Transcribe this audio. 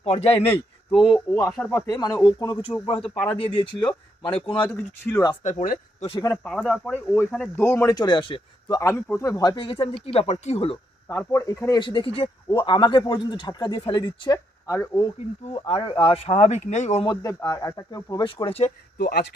পর্যায়ে নেই। তো ও আসার পথে মানে ও কোনো কিছুর উপর হয়তো পাড়া দিয়ে দিয়েছিল, মানে কোনো হয়তো কিছু ছিল রাস্তায় পড়ে, তো সেখানে পাড়া দেওয়ার পরে ও এখানে দৌড় মারে চলে আসে। তো আমি প্রথমে ভয় পেয়ে গেছিলাম যে কী ব্যাপার, কী হলো। তারপর এখানে এসে দেখি যে ও আমাকে পর্যন্ত ঝাটকা দিয়ে ফেলে দিচ্ছে, আর ও কিন্তু আর স্বাভাবিক নেই, ওর মধ্যে একটা কেউ প্রবেশ করেছে। তো আজকে।